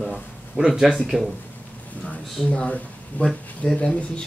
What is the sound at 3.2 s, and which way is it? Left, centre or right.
Speech, left.